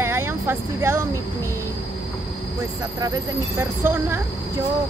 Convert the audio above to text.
Hayan fastidiado pues a través de mi persona. Yo